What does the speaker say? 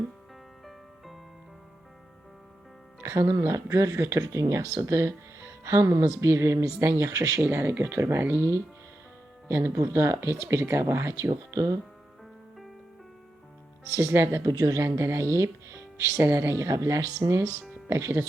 Xanımlar, gör götür dünyasıdır. Hamımız bir-birimizdən yaxşı şeyləri götürməliyik. Yəni burada heç bir qəbahət yoxdur. Sizlər də bu cür rəndələyib kisələrə yığa bilərsiniz. Bəlkə də.